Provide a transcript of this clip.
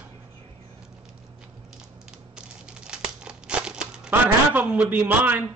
About half of them would be mine.